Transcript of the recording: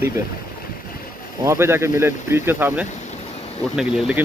पे, वहाँ पे जाके मिले ब्रिज के सामने उठने के लिए। लेकिन।